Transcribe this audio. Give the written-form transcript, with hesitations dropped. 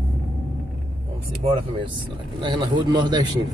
Vamos embora, família. Aqui na rua do Nordestino.